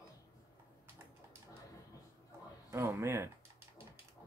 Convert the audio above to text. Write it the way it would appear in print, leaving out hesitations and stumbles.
Oh man.